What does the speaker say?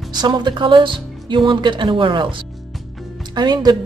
Some of the colors you won't get anywhere else. I mean, the